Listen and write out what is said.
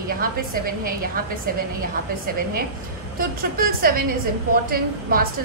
यहाँ पे 7 है, यहाँ पे 7 है, यहाँ पे 7 है, तो 777 is important. Master.